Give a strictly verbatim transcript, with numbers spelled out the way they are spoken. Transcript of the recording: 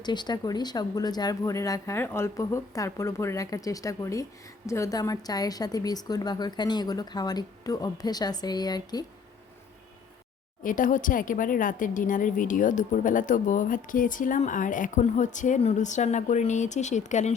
চেষ্টা করি সবগুলো জার ভরে রাখার, অল্প হোক তারপরও ভরে রাখার চেষ্টা করি, যেহেতু আমার চায়ের সাথে বিস্কুট বাকরখানি এগুলো খাওয়ার একটু অভ্যেস আছে এই আর কি। এটা হচ্ছে একেবারে রাতের ডিনারের ভিডিও। দুপুরবেলা তো বোয়া ভাত খেয়েছিলাম, আর এখন হচ্ছে নুডলস রান্না করে নিয়েছি। শীতকালীন।